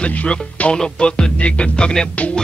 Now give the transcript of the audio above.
Trip on a buster nigga talking that bull.